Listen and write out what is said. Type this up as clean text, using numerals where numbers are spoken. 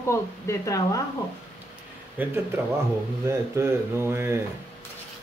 De trabajo. Este es trabajo, esto no es.